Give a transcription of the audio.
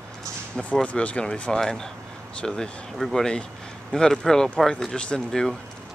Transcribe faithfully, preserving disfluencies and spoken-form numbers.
And the fourth wheel's gonna be fine. So the, everybody knew how to parallel park, they just didn't do.